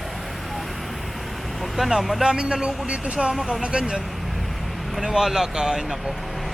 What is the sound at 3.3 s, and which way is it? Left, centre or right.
Speech, centre.